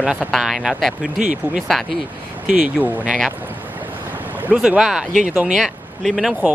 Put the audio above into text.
ละสไตล์แล้วแต่พื้นที่ภูมิศาสตร์ที่อยู่นะครับผม รู้สึกว่ายืนอยู่ตรงนี้ริมแม่น้ำโขง